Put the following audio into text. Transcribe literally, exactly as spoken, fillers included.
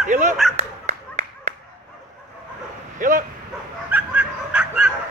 Heel up. Heel up.